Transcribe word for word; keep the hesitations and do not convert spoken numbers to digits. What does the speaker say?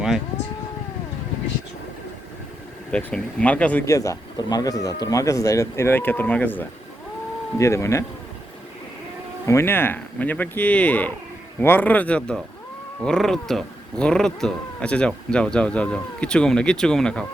আয়। দেখ শুনি, মার কাছে গিয়ে যা, তোর মার কাছে যা, তোর মার কাছে যা, এটা এটা রেখে তোর মার কাছে যা, দিয়ে দে ময়না, ময়না, ময়না পাখি, ওর তো ওর তো ওর তো। আচ্ছা যাও যাও যাও যাও যাও, কিচ্ছু কম না, কিচ্ছু কম না, খাও।